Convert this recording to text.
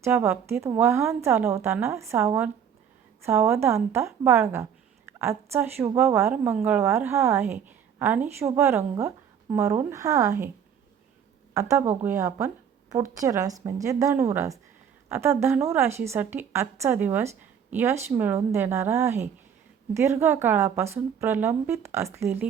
च्या बाबतीत वाहन चालवताना सावधानता बाळगा. आजचा शुभवार मंगळवार हा आहे आणि शुभ रंग मरून हा आहे. आता बघूया आपण पुढचे रास म्हणजे धनुरास. आता धनुराशीसाठी आजचा दिवस यश मिळवून देणारा आहे. दीर्घकाळापासून प्रलंबित असलेली.